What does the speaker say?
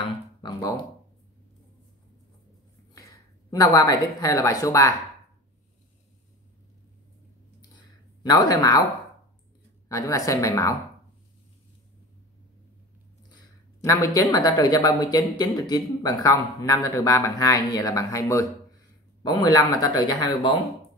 Bằng 4. Chúng ta qua bài tiếp theo là bài số 3. Nối theo mẫu. Chúng ta xem bài mẫu. 59 mà ta trừ cho 39, 9 trừ 9 bằng 0, 5 ta trừ 3 bằng 2, như vậy là bằng 20. 45 mà ta trừ cho 24.